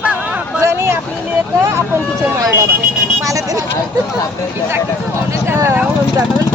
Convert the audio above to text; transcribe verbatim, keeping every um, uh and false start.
जणी आपली लेक, आपण तिचे मायबाप. मला ते हा, होऊन जातं.